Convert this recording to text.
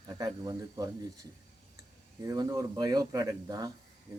Attack வந்து குறைஞ்சிச்சு. இது வந்து ஒரு பயோ ப்ராடக்ட் தான். இது.